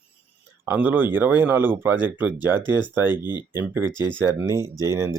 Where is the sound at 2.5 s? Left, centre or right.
Centre.